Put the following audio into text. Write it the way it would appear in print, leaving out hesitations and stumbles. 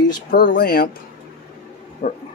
Per lamp.